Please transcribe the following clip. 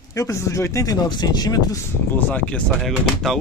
Eu preciso de 89 centímetros, vou usar aqui essa régua do Itaú.